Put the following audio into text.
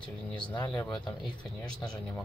Не знали об этом и, конечно же, не могли.